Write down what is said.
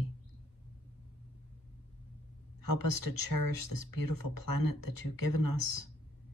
Help us to cherish this beautiful planet that you've given us.